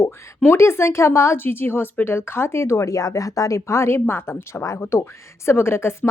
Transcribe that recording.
મોટી સંખ્યામાં જીજી હોસ્પિટલ ખાતે દોડી આવ્યા હતા અને ભારે માતમ છવાયો હતો. સમગ્ર અકસ્માત.